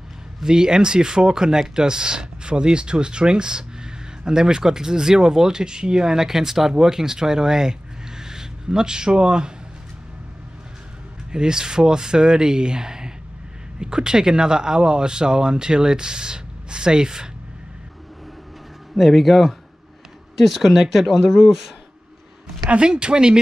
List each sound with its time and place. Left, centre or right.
0.4 s speech: centre
11.3 s speech: centre
18.9 s speech: centre
22.7 s speech: right